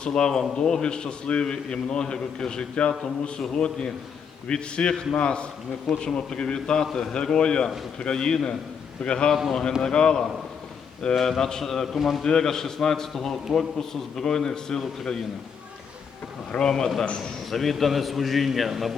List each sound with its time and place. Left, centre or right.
0.0 s a man's voice: centre
9.5 s a man's voice: centre
11.1 s a man's voice: centre
12.2 s a man's voice: centre
16.6 s a man's voice: centre
17.2 s a man's voice: centre